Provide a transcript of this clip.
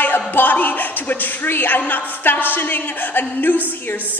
A body to a tree. I'm not fashioning a noose here.